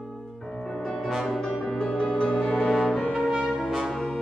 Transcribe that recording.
(no speech)